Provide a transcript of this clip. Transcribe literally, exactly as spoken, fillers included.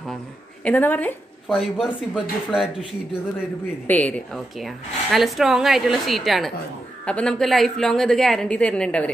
എന്താ പറഞ്ഞേ? Fibre സിബജ് flat sheet എന്നൊരു പേര്. പേര് ഓക്കെ. ആ, നല്ല സ്ട്രോങ് ആയിട്ടുള്ള ഷീറ്റാണ്. അപ്പൊ നമുക്ക് ലൈഫ് ലോങ് ഇത് ഗ്യാരണ്ടി തരുന്നുണ്ട് അവര്.